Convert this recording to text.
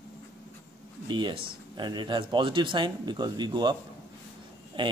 ds, and it has positive sign because we go up.